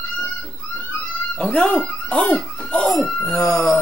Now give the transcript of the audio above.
Oh no! Oh! Oh!